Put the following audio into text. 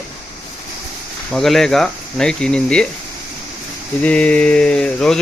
మగలేగా night ఈనింది. ఇది రోజు.